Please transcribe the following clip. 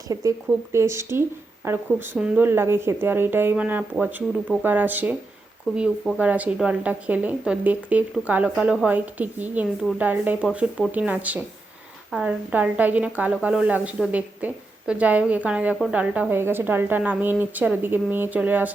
খেতে খুব টেস্টি আর খুব সুন্দর লাগে খেতে। আর এটাই মানে প্রচুর উপকার আছে, খুবই উপকার আছে এই ডালটা খেলে। তো দেখতে একটু কালো কালো হয় ঠিকই, কিন্তু ডালটায় প্রচুর প্রোটিন আছে। আর ডালটা এই জন্য কালো কালো লাগছিলো দেখতে। তো যাই হোক, এখানে দেখো ডালটা হয়ে গেছে, ডালটা নামিয়ে নিচ্ছে। আর ওদিকে মেয়ে চলে।